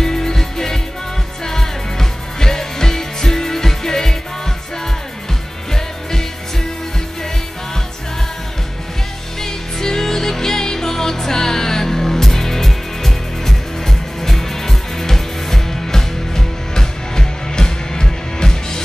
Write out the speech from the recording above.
The game on time. Get me to the game on time. Get me to the game on time. Get me to the game on time.